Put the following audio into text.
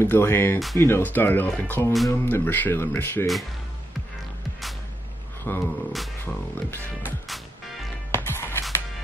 Go ahead and, you know, start it off and call them. Let me see. Phone, let me see.